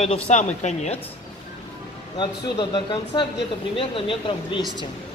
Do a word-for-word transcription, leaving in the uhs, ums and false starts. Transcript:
Иду в самый конец. Отсюда до конца где-то примерно метров двести.